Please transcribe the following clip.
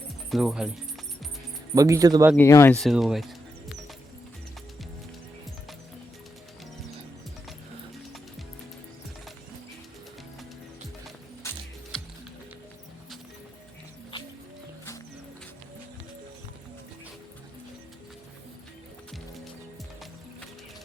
જો ખાલી બગીચો તો બાકી અહીંયા જ છે. જો ગાઈસ.